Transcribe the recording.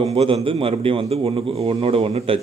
போது வந்து மறுபடியும் வந்து ஒன்றோட ஒன்று டச்.